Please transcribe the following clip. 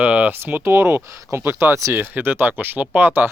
З мотору комплектації йде також лопата.